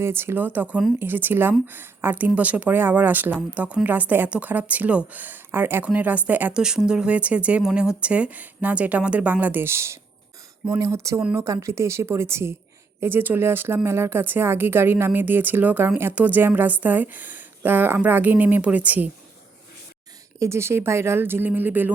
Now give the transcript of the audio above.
হয়েছিল তখন এসেছিলাম, আর 3 বছর পরে আবার আসলাম। তখন রাস্তা এত খারাপ ছিল, আর এখনের রাস্তা এত সুন্দর হয়েছে যে মনে হচ্ছে না যে এটা আমাদের বাংলাদেশ, মনে হচ্ছে অন্য কান্ট্রিতে এসে পড়েছি। এই যে চলে আসলাম মেলার কাছে। আগে গাড়ি নামিয়ে দিয়েছিল, কারণ এত জ্যাম রাস্তায়, তা আমরা আগেই নেমে পড়েছি। এই যে সেই ভাইরাল ঝিলিমিলি বেলুন।